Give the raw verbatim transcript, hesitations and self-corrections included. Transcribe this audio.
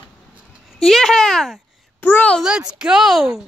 Yeah! Bro, let's go!